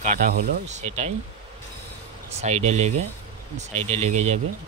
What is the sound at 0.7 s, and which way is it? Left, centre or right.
Speech, right.